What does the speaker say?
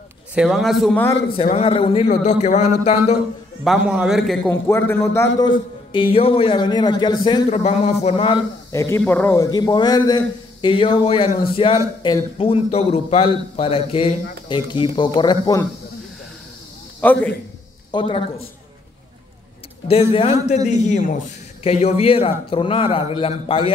Se van a sumar, se van a reunir los dos que van anotando. Vamos a ver que concuerden los datos y yo voy a venir aquí al centro, vamos a formar equipo rojo, equipo verde, y yo voy a anunciar el punto grupal para qué equipo corresponde. Ok, otra cosa. Desde antes dijimos que lloviera, tronara, relampagueara.